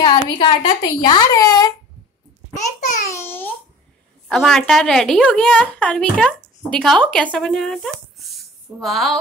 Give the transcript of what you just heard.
RV का आटा तैयार है। अब आटा रेडी हो गया आरवी का। दिखाओ कैसा बना आटा। वाह।